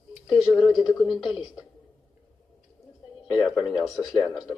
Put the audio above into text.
Ты же вроде документалист. Я поменялся с Леонардом.